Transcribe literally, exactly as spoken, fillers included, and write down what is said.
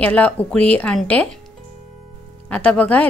याला उकळी आणते. आता बघा.